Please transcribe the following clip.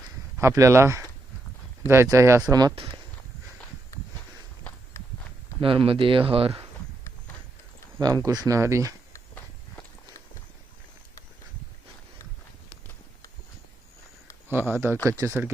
आपल्याला जायचं आहे आश्रमात. नर्मदे हर, रामकृष्ण हरी. आता कच्च्या सडके.